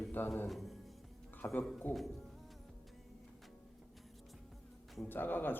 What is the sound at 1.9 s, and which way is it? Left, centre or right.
Speech, left.